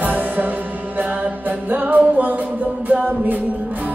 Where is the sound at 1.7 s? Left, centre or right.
Right.